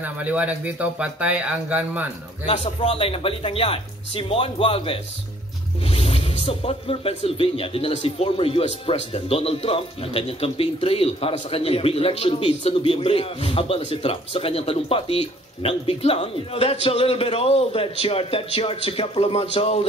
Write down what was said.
Na maliwanag dito, patay ang gunman. Okay? Nasa frontline ng balitang yan, Simon Gualvez. Sa Butler, Pennsylvania, dinala si former US President Donald Trump ng kanyang campaign trail para sa kanyang re-election bid sa Nobyembre. Abala si Trump sa kanyang talumpati nang biglang That's a little bit old, that chart. That chart's a couple of months old.